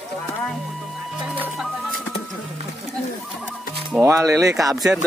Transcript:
Moal lili ka absen.